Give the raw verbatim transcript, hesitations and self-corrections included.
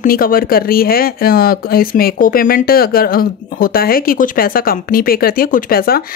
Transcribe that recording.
Cover कर रही है। इसमें को पेमेंट अगर होता है कि कुछ पैसा कंपनी पे करती है, कुछ पैसा।